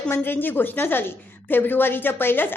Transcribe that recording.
पालकमंत्र्यांची घोषणा झाली. फेब्रुवारीच्या पहिल्याच.